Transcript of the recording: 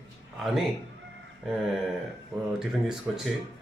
అని టిఫిన్ తీసుకొచ్చి.